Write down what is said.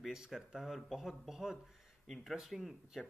Base करता है और बहुत बहुत इंटरेस्टिंग।